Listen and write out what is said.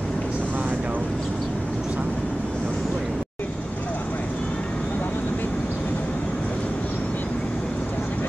Sama daun pisang, daun dua ya. Lama tapi.